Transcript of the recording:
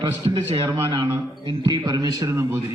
ട്രസ്റ്റിന്റെ ചെയർമാനാണ് NT Parameswaran Namboothiri.